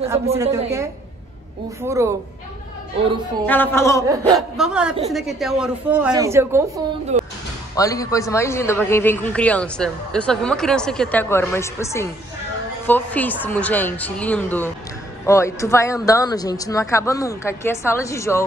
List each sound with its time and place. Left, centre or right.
0.4 s a woman's voice: centre
1.9 s a woman's voice: centre
3.4 s a man's voice: centre
4.4 s speech: centre
7.1 s a sound: right
7.7 s a man's voice: centre